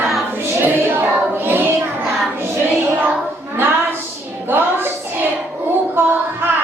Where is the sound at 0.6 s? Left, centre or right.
Right.